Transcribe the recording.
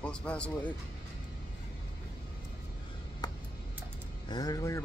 Bus pass away. And there's my.